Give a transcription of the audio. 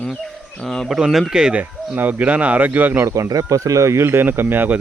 But ಒಂದು ನಂಬಿಕೆ ಇದೆ, ನಾವು ಗಿಡನ ಆರೋಗ್ಯವಾಗಿ ನೋಡಿಕೊಂಡ್ರೆ ಫಸಲು ಈಲ್ಡ್ ಏನು ಕಮ್ಮಿ ಆಗೋದಿಲ್ಲ.